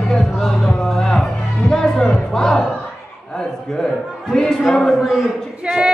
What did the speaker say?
You guys are really going all out. You guys are, wow. That is good. Please remember to breathe.